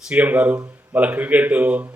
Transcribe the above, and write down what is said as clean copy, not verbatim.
CM గారు మళ్ళీ cricket.